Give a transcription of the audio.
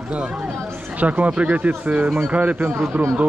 Da. Și acum pregătiți mâncare pentru drum.